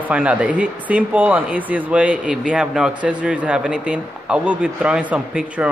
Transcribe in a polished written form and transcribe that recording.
Find out the simple and easiest way. If you have no accessories, you have anything, I will be throwing some picture.